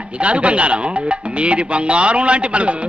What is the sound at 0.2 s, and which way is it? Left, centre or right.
A man's voice, right.